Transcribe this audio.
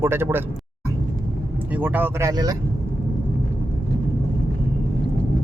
गोट्याच्या पुढे हे गोटा वगैरे आलेला आहे.